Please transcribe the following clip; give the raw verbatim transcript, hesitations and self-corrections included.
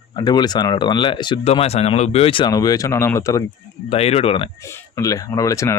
അടിപൊളി സാധനമാണ് കേട്ടോ. നല്ല ശുദ്ധമായ സാധനം. നമ്മൾ ഉപയോഗിച്ചതാണ്, ഉപയോഗിച്ചുകൊണ്ടാണ് നമ്മൾ ഇത്ര ധൈര്യമായിട്ട് പറയുന്നത്. ഉണ്ടല്ലേ, നമ്മുടെ വെളിച്ചെണ്ണ.